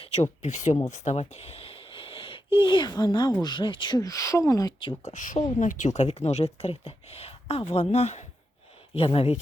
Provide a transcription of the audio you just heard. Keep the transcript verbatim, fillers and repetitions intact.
Чого пів сьомого вставати. І вона вже чую, що вона тюка, що вона тюка, вікно ж відкрите. А вона, я навіть.